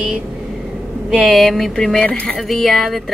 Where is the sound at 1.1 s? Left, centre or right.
Centre.